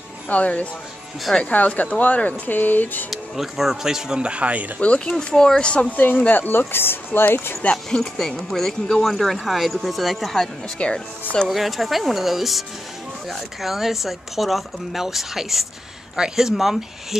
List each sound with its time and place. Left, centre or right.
0.3 s speech: left
3.1 s speech: centre; by 4.6 s right
4.7 s speech: centre
6.2 s speech: left
7.7 s speech: centre
10.8 s speech: centre
11.4 s speech: centre